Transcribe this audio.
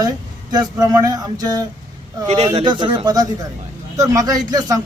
त्याच प्रमाणे आमचे इतर कितें जालें तो सगळे सांग. पदाधिकारी. तर म्हाका इतलेंच सांग.